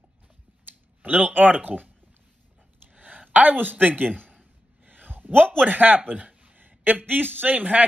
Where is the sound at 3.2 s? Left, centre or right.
Right.